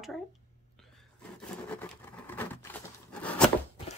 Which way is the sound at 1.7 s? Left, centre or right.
Centre.